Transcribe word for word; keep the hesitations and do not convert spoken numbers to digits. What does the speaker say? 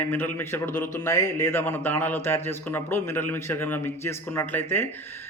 Mineral mixture కూడా దొరుకుతున్నాయి. లేదా మన దాణాలు తయారు చేసుకున్నప్పుడు మినరల్ మిక్చర్ కనుక మిక్స్ చేసుకున్నట్లయితే.